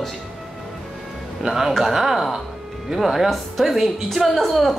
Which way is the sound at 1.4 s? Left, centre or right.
Centre.